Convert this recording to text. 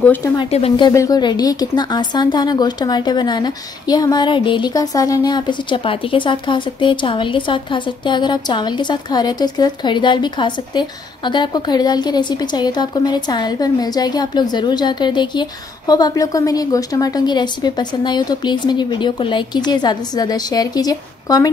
गोश्त टमाटर बनकर बिल्कुल रेडी है। कितना आसान था ना गोश्त टमाटर बनाना। ये हमारा डेली का सालन है। आप इसे चपाती के साथ खा सकते हैं, चावल के साथ खा सकते हैं। अगर आप चावल के साथ खा रहे हैं तो इसके साथ खड़ी दाल भी खा सकते हैं। अगर आपको खड़ी दाल की रेसिपी चाहिए तो आपको मेरे चैनल पर मिल जाएगी, आप लोग ज़रूर जाकर देखिए। होप आप लोग को मेरी गोश्त टमाटर की रेसिपी पसंद आई हो तो प्लीज़ मेरी वीडियो को लाइक कीजिए, ज़्यादा से ज़्यादा शेयर कीजिए, कॉमेंट।